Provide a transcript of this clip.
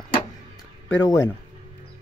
Pero bueno.